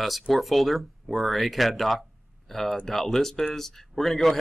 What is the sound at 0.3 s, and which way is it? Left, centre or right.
Speech, centre.